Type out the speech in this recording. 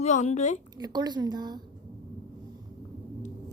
왜 안 돼? lag 걸렸습니다.